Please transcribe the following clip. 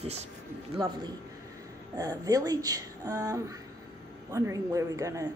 This lovely village. Wondering where we're going to